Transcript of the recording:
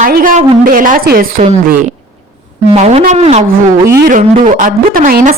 హాయిగా ఉండేలా చేస్తుంది. మౌనం, నవ్వు ఈ రెండు అద్భుతమైన.